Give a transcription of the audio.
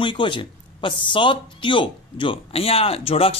મૂક્યો છે, પણ સત્યો, જો અહીંયા જોડાક્ષર.